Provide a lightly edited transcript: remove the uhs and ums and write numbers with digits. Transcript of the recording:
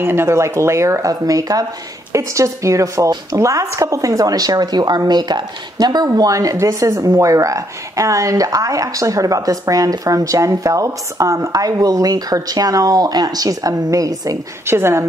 Another like layer of makeup. It's just beautiful. Last couple things I want to share with you are makeup. Number one, this is Moyra. And I actually heard about this brand from Jen Phelps. I will link her channel, and she's amazing. She has an